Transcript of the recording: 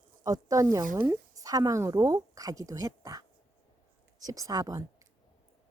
어떤 영은 사망으로 가기도 했다. 14번.